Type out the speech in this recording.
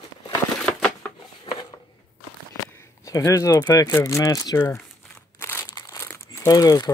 So here's a little pack of master photo cards.